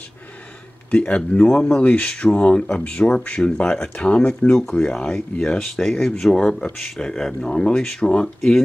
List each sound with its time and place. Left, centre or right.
0.9 s speech: left
3.0 s speech: centre
3.3 s speech: centre